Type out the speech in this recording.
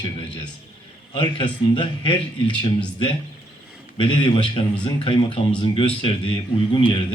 Çevireceğiz. Arkasında her ilçemizde belediye başkanımızın, kaymakamımızın gösterdiği uygun yerde.